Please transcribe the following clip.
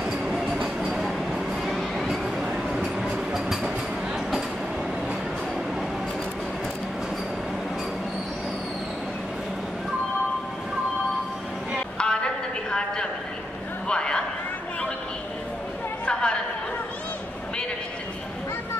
Anand Vihar Terminal via Roorkee, Saharanpur, Meerut City.